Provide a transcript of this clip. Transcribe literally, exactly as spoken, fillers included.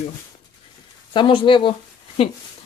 Це, можливо,